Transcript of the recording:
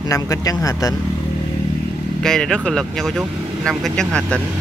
Năm cánh trắng Hà Tĩnh. Cây này rất là lực nha cô chú. Năm cánh trắng Hà Tĩnh.